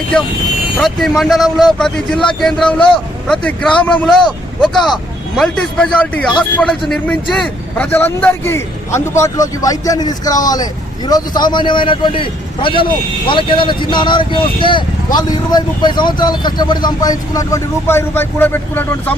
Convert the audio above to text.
వైద్యం ప్రతి మండలంలో, ప్రతి జిల్లా కేంద్రంలో, ప్రతి గ్రామంలో ఒక multi speciality hospitals నిర్మించి ప్రజలందరికీ అందుబాటులోకి వైద్యాన్ని తీసుకురావాలి. ఈరోజు సామాన్యమైనటువంటి ప్రజలు వాళ్ళకి ఏదైనా చిన్న అనారోగ్యం వస్తే వాళ్ళు 20-30 సంవత్సరాలు కష్టపడి సంపాదించుకున్నటువంటి రూపాయి రూపాయి కూడా పెట్టుకున్నటువంటి.